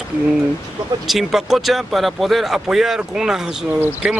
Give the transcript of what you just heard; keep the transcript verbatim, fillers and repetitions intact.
Chimpacocha para poder apoyar con unas que hemos